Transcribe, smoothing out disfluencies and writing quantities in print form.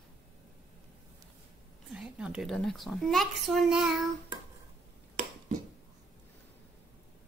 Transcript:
All right, now do the next one. Next one now.